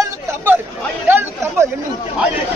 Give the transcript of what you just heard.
750 750 800.